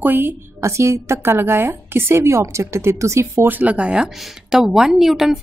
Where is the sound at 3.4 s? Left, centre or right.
Right.